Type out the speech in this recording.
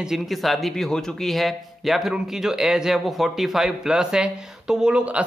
जिनकी शादी भी हो चुकी है या फिर उनकी जो एज है वो 45 प्लस है, तो वो लोग।